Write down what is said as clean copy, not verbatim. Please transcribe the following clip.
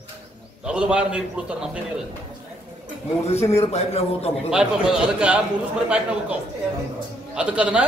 ದರೋದ ಬಾರ ನೀರು ಕುಡಿಸ್ತಾರೆ ನಮ್ಮದೇ ನೀರು. 3 ದಿವಸ ನೀರು ಪೈಪ್ನಾಗ ಹೋಗ್ತಾವ. ಪೈಪ್ ಅದಕ್ಕೆ 3 ದಿವಸ ಬರೀ ಪೈಪ್ನಾಗ ಹೋಗ್ತಾವ. ಅದಕ್ಕೆ ಅದನ್ನ.